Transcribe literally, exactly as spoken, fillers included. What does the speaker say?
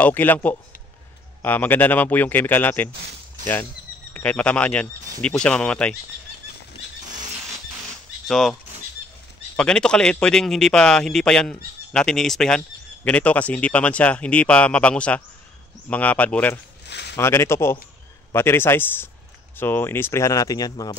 Okay lang po. Uh, maganda naman po yung chemical natin. Yan. Kahit matamaan yan, hindi po siya mamamatay. So, pag ganito kaliit, pwedeng hindi pa hindi pa yan natin i-sprayhan. Ganito kasi hindi pa man siya, hindi pa mabango sa mga pod borer. Mga ganito po, battery size. So, ini-sprayhan na natin yan mga.